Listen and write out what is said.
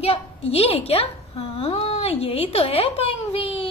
क्या ये है क्या? हाँ यही तो है पेंगुइन।